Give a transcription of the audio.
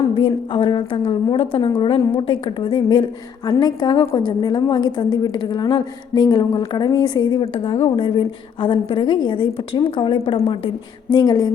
வீண். அவர்கள் தங்கள் மூடத்தனங்களுடன் மூட்டை கட்டுவதே மேல். அன்னைக்காக கொஞ்சம் நிலம் வாங்கி தந்துவிட்டீர்களானால் நீங்கள் உங்கள் கடமையை செய்துவிட்டதாக உணர்வேன். அதன் பிறகு எதை பற்றியும் கவலைப்பட மாட்டேன். நீங்கள்.